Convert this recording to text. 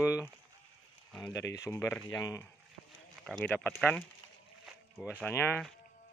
Dari sumber yang kami dapatkan bahwasanya.